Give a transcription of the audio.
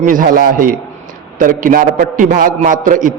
कमी झाला आहे, तर किनारपट्टी भाग मात्र.